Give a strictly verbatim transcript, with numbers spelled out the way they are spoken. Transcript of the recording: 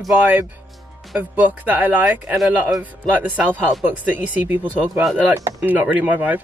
Vibe of book that I like, and a lot of like the self-help books that you see people talk about, they're like not really my vibe.